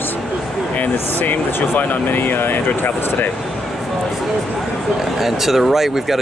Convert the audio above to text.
And it's the same that you'll find on many Android tablets today. And to the right, we've got a